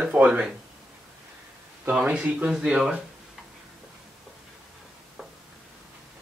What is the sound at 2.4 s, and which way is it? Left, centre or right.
Speech, centre.